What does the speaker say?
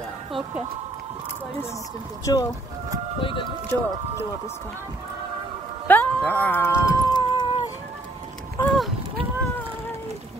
Okay. This is Joel. Joel, this guy. Bye. Bye. Oh, bye.